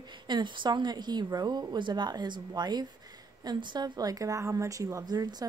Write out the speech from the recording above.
And the song that he wrote was about his wife and stuff, like about how much he loves her and stuff.